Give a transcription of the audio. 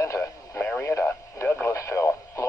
Marietta, Douglasville,